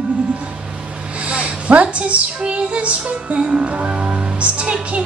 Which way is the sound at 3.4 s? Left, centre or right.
Right.